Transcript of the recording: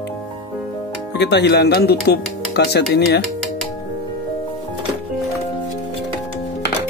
Kita hilangkan tutup kaset ini ya.